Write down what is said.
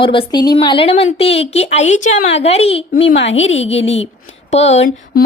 बसलेली मालण म्हणते की आईच्या माघारी मी माहेरी गेली, पण.